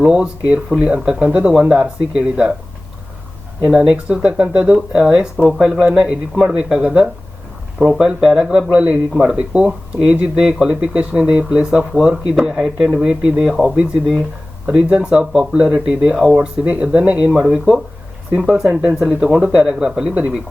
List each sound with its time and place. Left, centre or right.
0.0 s speech: centre
3.6 s speech: centre
7.9 s speech: centre
9.1 s speech: centre
15.2 s speech: centre
15.5 s speech: centre